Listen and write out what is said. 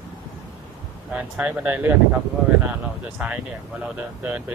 การใช้บันไดเลื่อนนะครับว่าเวลาเราจะใช้เนี่ยว่าเราเดินไป